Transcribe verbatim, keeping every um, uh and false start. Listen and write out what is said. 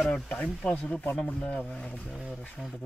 Time pass எதுவும் பண்ண முடியல. அவன் ரெஸ்டாரண்ட்டு.